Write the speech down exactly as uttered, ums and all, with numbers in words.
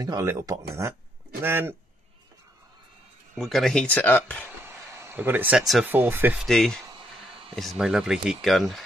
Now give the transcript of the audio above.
I got a little bottle of that. And then we're gonna heat it up. I've got it set to four fifty. This is my lovely heat gun.